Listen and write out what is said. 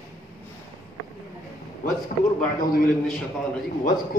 Wadhkur, ba'da a'udhu billahi minash shaitanir rajim. Wadhkur.